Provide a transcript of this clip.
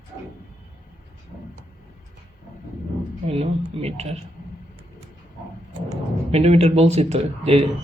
Manometer, manometer বলছি তো যে।